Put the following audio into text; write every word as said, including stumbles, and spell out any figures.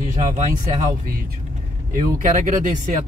E já vai encerrar o vídeo. Eu quero agradecer a